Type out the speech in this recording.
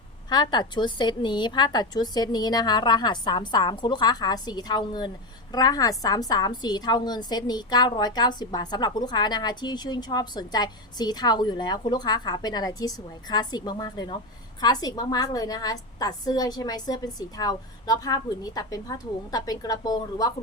ผ้าตัดชุดเซตนี้ ผ้าตัดชุดเซตนี้นะคะ รหัส 33 คุณลูกค้าขาสีเทาเงิน รหัส 33 สีเทาเงินเซตนี้ 990 บาทสำหรับคุณลูกค้านะคะ ที่ชื่นชอบสนใจสีเทาอยู่แล้ว คุณลูกค้าขาเป็นอะไรที่สวยคลาสสิกมากๆเลยเนาะคลาสสิกมากๆเลยนะคะ ตัดเสื้อใช่ไหมเสื้อเป็นสีเทา แล้วผ้าผืนนี้ตัดเป็นผ้าถุง ตัดเป็นกระโปรงหรือว่าคุณ